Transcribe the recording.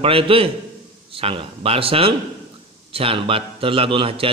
पाढा येतोय? सांगा. बारसंग छान. 72ला 2 हातचे.